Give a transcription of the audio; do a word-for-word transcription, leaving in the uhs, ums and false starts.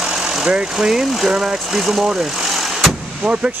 A very clean Duramax diesel motor. More pictures.